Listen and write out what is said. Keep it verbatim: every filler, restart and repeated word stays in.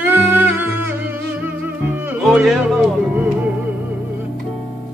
Oh, yeah, Lord.